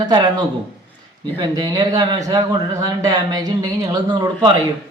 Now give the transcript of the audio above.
തരാൻ നോക്കും. ഇനിയിപ്പോൾ എന്തെങ്കിലും ഒരു കാരണവശാൽ കൊണ്ടുവരുന്ന സാധനം ഡാമേജ് ഉണ്ടെങ്കിൽ ഞങ്ങൾ നിങ്ങളോട് പറയും.